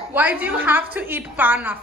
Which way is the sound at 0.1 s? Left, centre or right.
Centre.